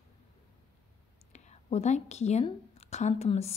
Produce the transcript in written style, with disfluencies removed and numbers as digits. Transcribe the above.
Одан кейін қантымыз.